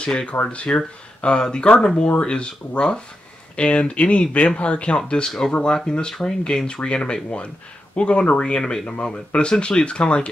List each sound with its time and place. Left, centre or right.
0.0 s speech: left